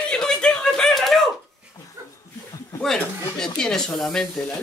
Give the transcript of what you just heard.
Único que tengo que pagar la luz. Bueno, usted tiene solamente la